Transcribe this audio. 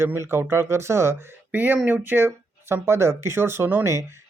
Jamil कवटाळकरसह PM न्यूजचे संपादक किशोर सोनवणे.